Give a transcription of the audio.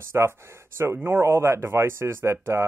Stuff. So ignore all that devices that